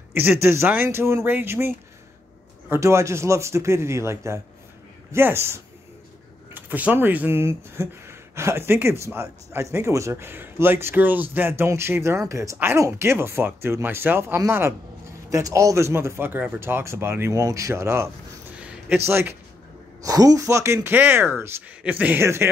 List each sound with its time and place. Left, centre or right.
0.1 s speech: right
1.2 s speech: right
6.5 s speech: right
7.3 s speech: right
15.2 s speech: right
17.3 s speech: right
18.9 s speech: right
20.0 s a woman's voice: right
20.4 s speech: right
20.9 s speech: right
21.8 s speech: right
22.2 s speech: right